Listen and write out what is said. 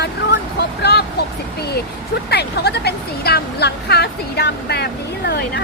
รุ่นครบรอบ 60 ปี ชุดแต่งเขาก็จะเป็นสีดำหลังคาสีดำแบบนี้เลยนะคะ